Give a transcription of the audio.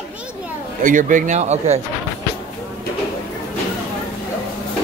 Oh, you're big now? Okay.